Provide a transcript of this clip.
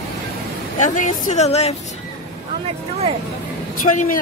I think it's to the left. Let's do it. 20 minutes.